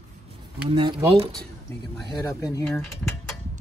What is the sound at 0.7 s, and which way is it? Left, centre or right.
Speech, centre.